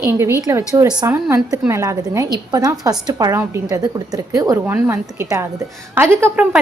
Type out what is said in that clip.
எங்கள் வீட்டில் வச்சு ஒரு 7 மந்த்துக்கு மேலே ஆகுதுங்க. இப்போ தான் ஃபஸ்ட்டு பழம் அப்படின்றது கொடுத்துருக்கு. ஒரு 1 மந்த் கிட்ட ஆகுது. அதுக்கப்புறம்.